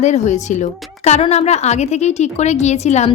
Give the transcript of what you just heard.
হয়েছিল, কারণ আমরা আগে থেকেই ঠিক করে গিয়েছিলাম।